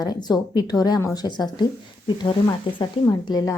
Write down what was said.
जो पिठोरे अमावस्येसाठी, पिठोरे मातेसाठी म्हटलेला.